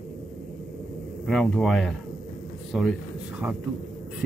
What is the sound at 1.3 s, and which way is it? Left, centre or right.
Speech, centre.